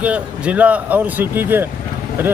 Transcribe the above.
के जिला और सिटी के।